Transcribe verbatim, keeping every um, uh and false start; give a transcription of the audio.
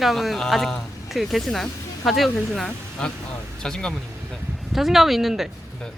아, 아직 그 계시나요? 가지고 계시나요? 아, 아, 자신감은 있는데 자신감은 있는데. 근데.